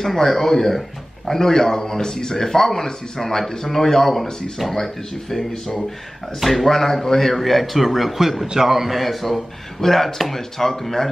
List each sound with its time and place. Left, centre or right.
0.0 s speech: centre
1.4 s a man's voice: centre
6.7 s a man's voice: centre